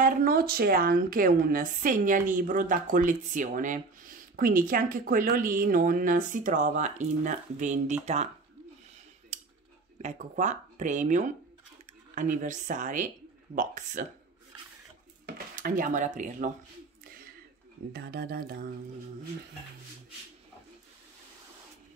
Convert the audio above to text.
C'è anche un segnalibro da collezione, quindi che anche quello lì non si trova in vendita. Ecco qua, Premium Anniversary Box. Andiamo ad aprirlo. Da da da da.